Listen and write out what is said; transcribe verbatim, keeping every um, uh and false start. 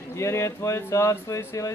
Jer je Tvoje carstvo i sila.